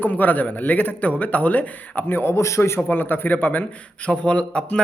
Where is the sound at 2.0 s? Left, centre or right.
Left.